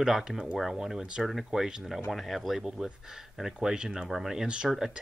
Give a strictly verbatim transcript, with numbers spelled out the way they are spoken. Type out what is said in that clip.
A document where I want to insert an equation that I want to have labeled with an equation number. I'm going to insert a